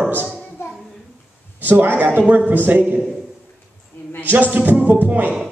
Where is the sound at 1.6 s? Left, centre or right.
Right.